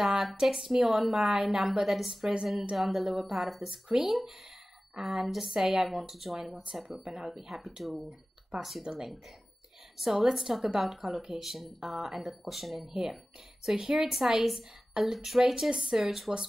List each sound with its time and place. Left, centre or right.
0.0 s a sound: centre
0.4 s a woman's voice: centre
3.7 s a woman's voice: centre
8.8 s a woman's voice: centre
9.9 s a woman's voice: centre
11.1 s a woman's voice: centre
11.3 s speech: centre
12.8 s a woman's voice: centre
16.0 s a woman's voice: centre